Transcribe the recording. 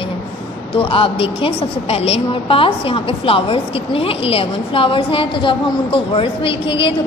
हैं। तो आप देखें, सबसे पहले हमारे पास यहाँ पे फ्लावर्स कितने हैं, 11 फ्लावर्स हैं। तो जब हम उनको वर्ड्स में लिखेंगे तो।